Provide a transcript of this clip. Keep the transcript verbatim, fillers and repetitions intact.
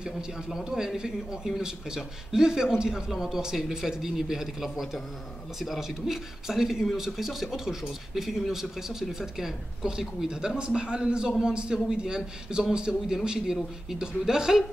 Anti-inflammatoire et un effet immunosuppresseur. L'effet anti-inflammatoire, c'est le fait d'inhiber هذيك la voie تاع l'acide arachidonique. بصح l'effet immunosuppresseur, c'est autre chose. L'effet immunosuppresseur, c'est le fait qu'un corticoïde, هضرنا صباح على les hormones stéroïdiennes, les hormones stéroïdiennes واش يديروا؟ يدخلوا داخل.